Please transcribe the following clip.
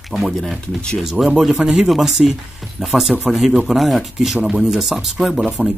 Pamoja na ya kimichezo. Wewe ambao hujafanya hivyo, basi nafasi ya kufanya hivyo uko nayo, hakikisha unabonyeza subscribe alafu.